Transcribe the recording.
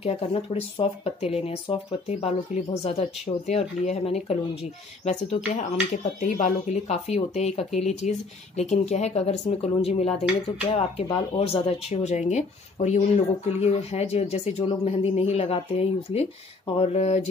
क्या करना, थोड़े सॉफ्ट पत्ते लेने हैं। सॉफ्ट पत्ते बालों के लिए बहुत ज़्यादा अच्छे होते हैं। और लिया है मैंने कलौंजी। वैसे तो क्या है आम के पत्ते ही बालों के लिए काफ़ी होते हैं, एक अकेली चीज़, लेकिन क्या है अगर इसमें कलौंजी मिला देंगे तो क्या है आपके बाल और ज़्यादा अच्छे हो जाएंगे। और ये उन लोगों के लिए है जैसे जो लोग मेहंदी नहीं लगाते हैं यूजली, और।